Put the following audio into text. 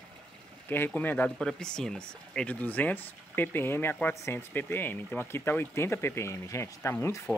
Que é recomendado para piscinas. É de 200 ppm a 400 ppm. Então aqui está 80 ppm, gente. Está muito forte.